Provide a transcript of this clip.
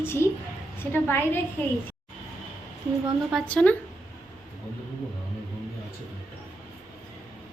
সেটা বাইরে খেয়েছি। তুমি গন্ধ পাচ্ছ না? গন্ধ পাবো না, আমার গন্ধ আছে তো একটা।